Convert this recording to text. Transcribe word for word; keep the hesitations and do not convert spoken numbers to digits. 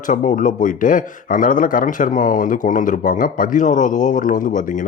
சப்பா உள்ளே போயிட்டு அந்த இடத்துல கரண் சர்மாவை வந்து கொண்டு வந்திருப்பாங்க. பதினோராவது ஓவரில் வந்து பார்த்தீங்கன்னா.